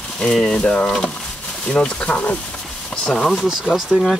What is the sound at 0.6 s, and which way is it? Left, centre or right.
Speech, left.